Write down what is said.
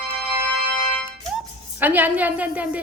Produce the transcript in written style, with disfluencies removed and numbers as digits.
아니, 안 돼, 안 돼, 안 돼, 안 돼.